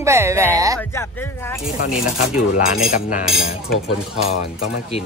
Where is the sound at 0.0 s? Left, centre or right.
Centre.